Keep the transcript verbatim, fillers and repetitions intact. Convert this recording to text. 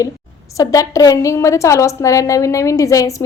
सध्या ट्रेंडिंगमध्ये चालू असणाऱ्या नवीन नवीन डिझाईन्स.